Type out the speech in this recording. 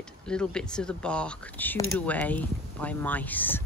Little bits of the bark chewed away by mice.